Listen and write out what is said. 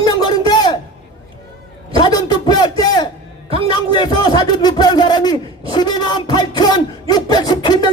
명 거는데 사전투표할 때 강남구에서 사전투표한 사람이 12만 8,617명.